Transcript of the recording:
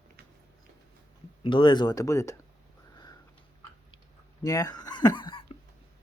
Долизувати будете? Ні.